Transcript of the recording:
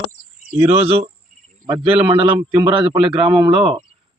ఈరోజు బద్వేలు మండలం తిమ్మరాజుపల్లి గ్రామంలో